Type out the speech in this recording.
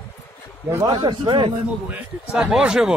Jel vataš sve? Sad možemo.